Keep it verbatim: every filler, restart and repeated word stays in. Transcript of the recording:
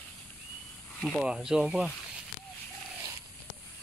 Mbah, zo mbah.